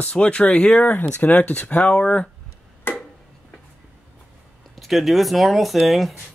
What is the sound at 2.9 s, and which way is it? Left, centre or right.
Tick-tock, left.